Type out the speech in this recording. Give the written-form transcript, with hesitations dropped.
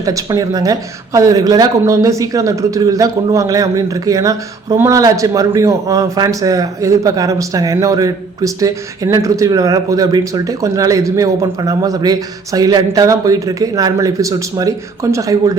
Touch பண்ணியிருந்தாங்க. அது ரெகுலராக கொண்டு வந்து சீக்கிரம் அந்த ட்ரூத் ரிவீல் தான் கொண்டு வாங்களேன் அப்படின்னு இருக்கு. ஏன்னா ரொம்ப நாள் ஆச்சு, மறுபடியும் ஃபேன்ஸ் எதிர்பார்க்க ஆரம்பிச்சிட்டாங்க, என்ன ஒரு ட்விஸ்ட்டு, என்ன ட்ரூத் ரிவீல் வரப்போகுது அப்படின்னு சொல்லிட்டு. கொஞ்ச நாள் எதுவுமே ஓப்பன் பண்ணாமல் அப்படியே சைலண்ட்டாக தான் போயிட்டு இருக்கு. நார்மல் எபிசோட்ஸ் மாதிரி கொஞ்சம் ஹை வோல்டேஜ்.